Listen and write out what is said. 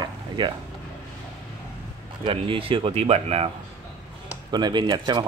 Thấy chưa? Gần như chưa có tí bẩn nào. Con này bên Nhật chắc là.